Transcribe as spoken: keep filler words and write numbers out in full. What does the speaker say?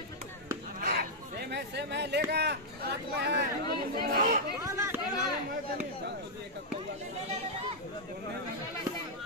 Same है same है, लेगा हाथ में है।